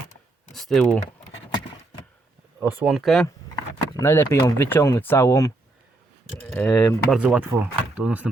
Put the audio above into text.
z tyłu osłonkę. Najlepiej ją wyciągnąć całą. Bardzo łatwo to następuje.